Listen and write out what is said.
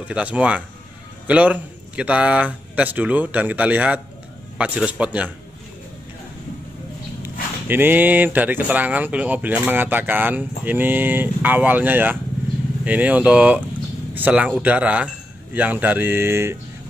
Kita semua. Oke lur, kita tes dulu dan kita lihat Pajero Sportnya. Ini dari keterangan pemilik mobilnya mengatakan ini awalnya ya, ini untuk selang udara yang dari